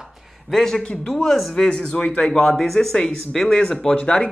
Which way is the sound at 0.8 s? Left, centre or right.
Left.